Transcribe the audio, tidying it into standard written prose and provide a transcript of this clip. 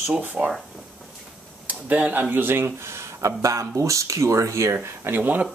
So far. Then I'm using a bamboo skewer here, and you want to